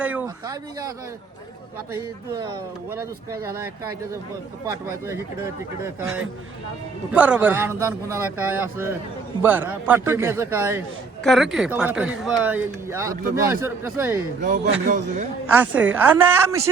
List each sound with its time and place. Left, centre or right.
0.0 s a man's voice: centre
2.9 s a man's voice: centre
14.4 s speech: right
15.5 s a man's voice: centre